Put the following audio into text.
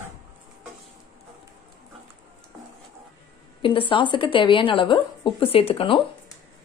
இந்த சாஸுக்கு தேவையான அளவு உப்பு சேர்த்துக்கணும்.